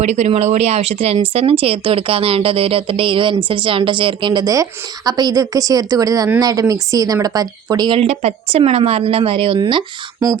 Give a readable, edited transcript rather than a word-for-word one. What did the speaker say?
കുരുമുളക് പൊടി ആവശ്യത്തിനനുസരണം ചേർത്ത് കൊടുക്കാമെന്നാണ് കേട്ടോ. അത് ഓരോരുത്തരുടെ എരിവ് അനുസരിച്ചാണ് കേട്ടോ ചേർക്കേണ്ടത്. അപ്പോൾ ഇതൊക്കെ ചേർത്ത് കൊടുത്ത് നന്നായിട്ട് മിക്സ് ചെയ്ത് നമ്മുടെ പൊടികളുടെ പച്ചമണം മാറുന്നിടം വരെ ഒന്ന്.